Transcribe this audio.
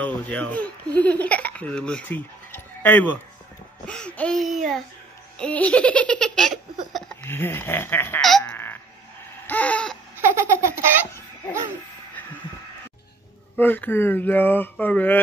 Nose, y'all. Little teeth. Ava. Yeah. What's good, y'all? All right.